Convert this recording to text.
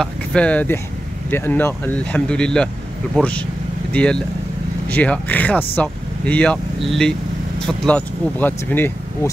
فادح، لأن الحمد لله البرج ديال جهة خاصة هي اللي تفضلات وبغات تبنيه.